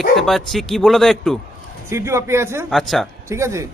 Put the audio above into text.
দেখতে পাচ্ছি, কি বলে দাও একটু। সিডি পাপি আছে। আচ্ছা। ঠিক আছে।